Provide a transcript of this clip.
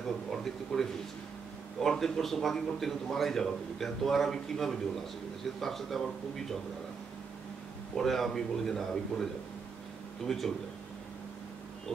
অর্ধেক তো করে ফেলেছি, অর্ধেক করছো, বাকি করতে গেলে তো মারাই যাবা তুমি, তোমার আমি কিভাবে দেবো লাশ এগুলো? সে তার সাথে আমার খুবই ঝগড়া। পরে আমি বলি যে না, আমি করে যাবো, তুমি চলে যাও। ও।